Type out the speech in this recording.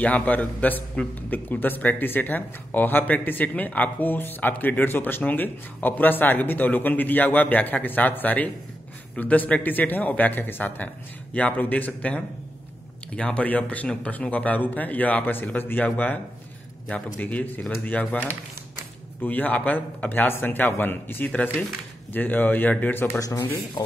यहाँ पर कुल 10 प्रैक्टिस सेट है और हर प्रैक्टिस सेट में आपको आपके 150 प्रश्न होंगे और पूरा सारगर्भित अवलोकन भी दिया हुआ है व्याख्या के साथ। सारे कुल 10 प्रैक्टिस सेट हैं और व्याख्या के साथ हैं। यह आप लोग देख सकते हैं। यहाँ पर यह प्रश्नों का प्रारूप है। यह आपका सिलेबस दिया हुआ है। यह आप लोग देखिए सिलेबस दिया हुआ है। तो यह आपका अभ्यास संख्या 1। इसी तरह से यह 150 प्रश्न होंगे।